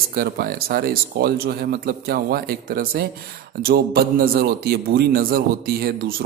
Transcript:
कर पाए। सारे स्कॉल जो है मतलब क्या हुआ, एक तरह से जो बद नज़र होती है, बुरी नज़र होती है दूसरों।